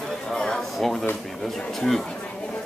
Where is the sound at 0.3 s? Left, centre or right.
Centre.